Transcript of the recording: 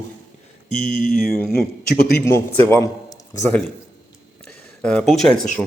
І, ну, чи потрібно це вам взагалі. Получається, що